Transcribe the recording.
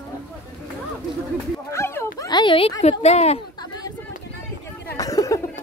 Ayo ikut dah.